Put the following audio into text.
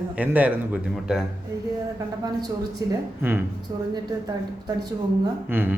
എന്തായിരുന്നു ബുദ്ധിമുട്ട്? എനിക്ക് കണ്ടമാനം ചൊറിച്ചിൽ, ചൊറിഞ്ഞിട്ട് തടിച്ചു പൊങ്ങുക.